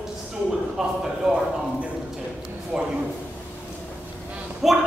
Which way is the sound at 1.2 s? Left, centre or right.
Centre.